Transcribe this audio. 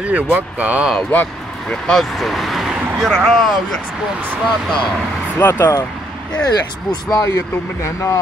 إيه وكا وك يقصوا يرعاو يحسبوهم سلاطه. سلاطه. إيه يحسبوا سلايط ومن هنا.